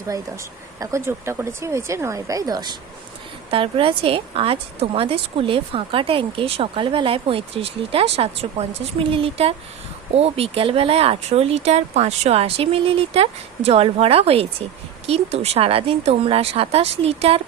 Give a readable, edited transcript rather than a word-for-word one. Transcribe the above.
By 10। দেখো, যোগটা করেছি, হয়েছে 9/10। তারপর আছে, আজ তোমাদের স্কুলে ফাঁকা ট্যাঙ্কে সকালবেলায় 35 লিটার 750 মিলিলিটার ও বিকালবেলায় 18 লিটার 580 মিলিলিটার জল ভরা হয়েছে, কিন্তু সারাদিন তোমরা 27 লিটার।